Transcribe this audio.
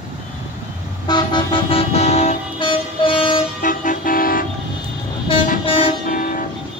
(no speech)